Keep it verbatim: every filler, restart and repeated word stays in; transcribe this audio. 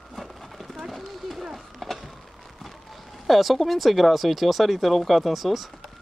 E, s-o cumință gras, uite, o sărit o bucată în sus.